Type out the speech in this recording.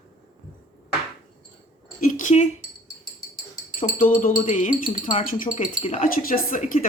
2, çok dolu dolu değil çünkü tarçın çok etkili. Açıkçası 2 de.